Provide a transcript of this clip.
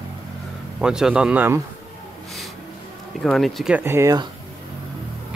Once you've done them, you're going to need to get here.